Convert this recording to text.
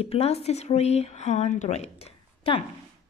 Plus 300. تمام.